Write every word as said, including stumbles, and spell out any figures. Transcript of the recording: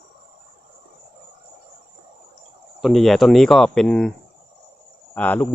ต้นใหญ่ๆต้นนี้ก็เป็น ลูก